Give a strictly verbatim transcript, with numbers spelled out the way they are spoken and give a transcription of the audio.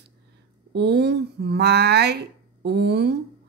Um mais um.